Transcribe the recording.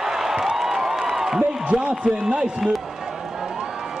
Nate Johnson, nice move.